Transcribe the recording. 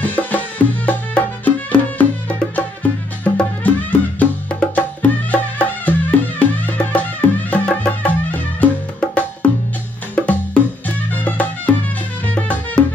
(no speech)